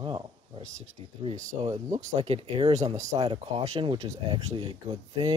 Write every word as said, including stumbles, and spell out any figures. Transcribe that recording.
Wow, we're at sixty-three. So it looks like it errs on the side of caution, which is actually a good thing.